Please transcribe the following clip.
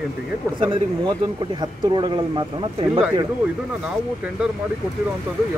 BBMPಗೆ ಕೊಡ್ತಾರೆ. ಸರ್, ಈಗ 31 ಕೋಟಿ 10 ರೋಡ್ಗಳಲ್ಲಿ ಮಾತ್ರ ಅಥವಾ ಇಲ್ಲ, 87? ಇದನ್ನ ನಾವು ಟೆಂಡರ್ ಮಾಡಿ ಕೊಟ್ಟಿರುವಂಥದ್ದು.